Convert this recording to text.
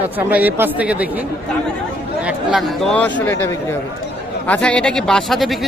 আচ্ছা, আমরা এই পাশ থেকে দেখি। 1,10,000 হলে এটা বিক্রি হবে। আচ্ছা, এটা কি বাসাতে বিক্রি?